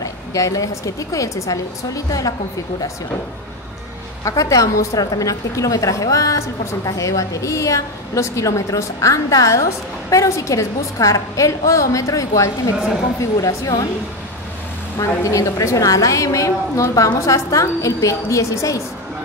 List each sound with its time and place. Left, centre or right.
0.0 s a woman's voice: left
4.2 s a woman's voice: left
15.0 s a woman's voice: left